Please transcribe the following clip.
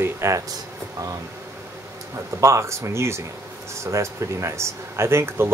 At the box when using it. So that's pretty nice. I think the